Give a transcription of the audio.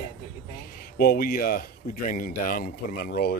Don't you think? Well, we drained them down. We put them on rollers.